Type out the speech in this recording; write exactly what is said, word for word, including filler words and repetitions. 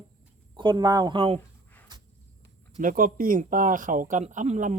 คนลาวเฮา แล้วก็ปิ้งปลาเข้ากันอำลำ.